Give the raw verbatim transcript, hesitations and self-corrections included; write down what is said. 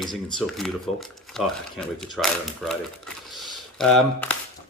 And so beautiful. Oh, I can't wait to try it on Friday. Um,